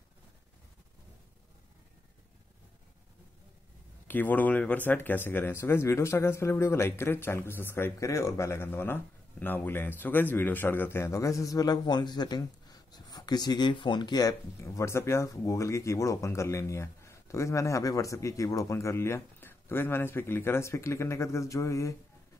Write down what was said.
Keyboard wallpaper set कैसे करें। So guys video start करने से पहले वीडियो को लाइक करें, चैनल को सब्सक्राइब करें और बेल आइकन दबाना ना भूलें। So guys video start करते हैं। तो गाइस सबसे पहले आपको फोन की सेटिंग, किसी की फ़ोन की ऐप व्हाट्सएप या गूगल की कीबोर्ड ओपन कर लेनी है। तो गाइस मैंने यहाँ पे व्हाट्सएप की कीबोर्ड ओपन कर लिया। तो गाइस मैंने इस पर क्लिक करा। इस पर क्लिक करने के बाद जो ये